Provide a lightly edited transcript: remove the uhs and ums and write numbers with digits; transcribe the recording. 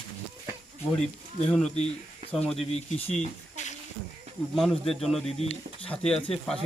গরিব মেহনতি শ্রমজীবী কৃষি মানুষদের জন্য দিদি সাথে আছে, পাশে।